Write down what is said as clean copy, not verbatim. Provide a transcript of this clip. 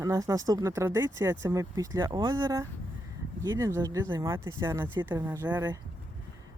У нас наступна традиція — це ми після озера їдемо завжди займатися на ці тренажери.